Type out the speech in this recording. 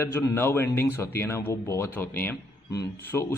जो nerve endings होती है ना वो बहुत होती हैं। सो।